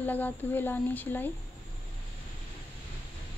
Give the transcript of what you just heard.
लगाते हुए लानी सिलाई।